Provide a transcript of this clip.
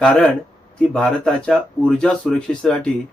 कारण ती भारताच्या ऊर्जा सुरक्षेसाठी.